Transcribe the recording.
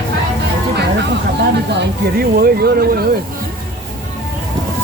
ที่ไหนแล้วกูกลับบ้านดีกว่าเกียรติเว้ยเยอะเลยเว้ยเฮ้ย